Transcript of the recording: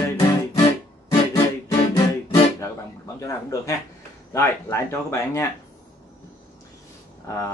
Rê rê rê rê rê rê rê. Rồi các bạn bấm chỗ nào cũng được ha. Rồi lại cho các bạn nha.